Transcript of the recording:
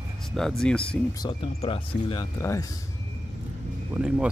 Cidadezinha simples, só tem uma pracinha ali atrás. Vou nem mostrar.